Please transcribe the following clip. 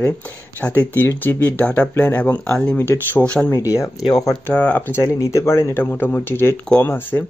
সাথে 30 GB data plan এবং unlimited social media. এই অফারটা আপনি চাইলে নিতে পারেন, এটা মোটামুটি রেট কম আছে।